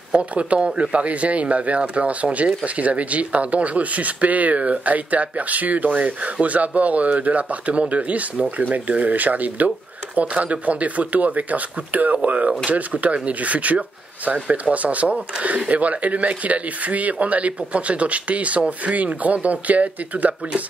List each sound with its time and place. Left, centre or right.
0.3 s speech: right